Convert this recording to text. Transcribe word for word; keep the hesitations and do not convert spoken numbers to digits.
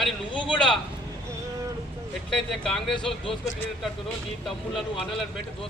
కానీ నువ్వు కూడా ఎట్లయితే కాంగ్రెస్ వాళ్ళు దోసుకొని తినేటట్టునో నీ తమ్ముళ్ళను అన్నలను పెట్టి.